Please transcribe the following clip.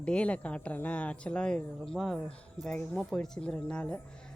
டேயில் காட்டுறேன்னா ஆக்சுவலாக ரொம்ப வேகமாக போயிடுச்சு இந்த 2 நாள்.